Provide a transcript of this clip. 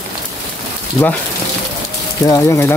Diba? Kaya ayan, kailangan.